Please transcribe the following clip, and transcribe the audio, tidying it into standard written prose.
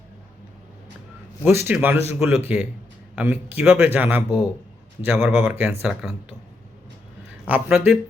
গোষ্ঠীর মানুষগুলোকে আমি কিভাবে জানাবো যে আমার বাবার ক্যান্সার আক্রান্ত? আপনাদের।